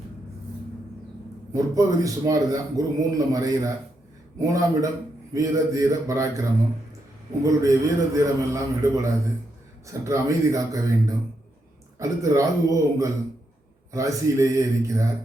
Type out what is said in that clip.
முற்பகுதி சுமார் தான். குரு 3ல் மறைகிறார். 3ஆம் இடம் வீர தீர பராக்கிரமம். உங்களுடைய வீர தீரம் எல்லாம் எடுபடாது. சற்று அமைதி காக்க வேண்டும். அடுத்து ராகுவோ உங்கள் ராசியிலேயே இருக்கிறார்.